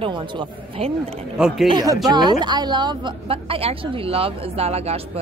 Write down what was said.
Don't want to offend anyone. Okay, yeah, but I actually love Zala Gašper.